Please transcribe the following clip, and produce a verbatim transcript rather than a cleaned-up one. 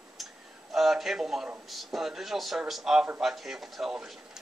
Uh, cable modems, uh, digital service offered by cable television.